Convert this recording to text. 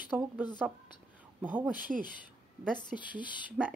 طاووق بالظبط، ما هو شيش، بس شيش مقلي.